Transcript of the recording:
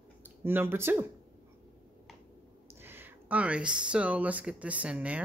Number 2. All right, so let's get this in there.